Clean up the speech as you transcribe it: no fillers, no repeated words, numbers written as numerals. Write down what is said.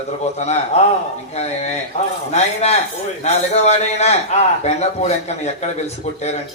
నిద్రపోతానా? ఇంకా ఏమే నాయనా, నాలుగో వాడైనా బెండపూడి ఎంకన్న ఎక్కడ వెలిసి పుట్టారంటే?